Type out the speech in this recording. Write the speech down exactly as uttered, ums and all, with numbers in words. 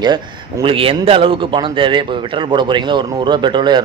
உங்களுக்கு எந்த அளவுக்கு பணம் தேவை, இப்போ பெட்ரோல் போட போகிறீங்களா, ஒரு நூறுரூவா பெட்ரோலோ.